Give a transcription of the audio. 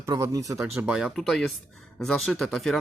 Prowadnice, także baja. Tutaj jest zaszyte, ta.